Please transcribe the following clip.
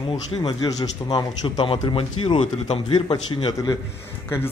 Мы ушли в надежде, что нам что-то там отремонтируют, или там дверь починят, или кондиционер.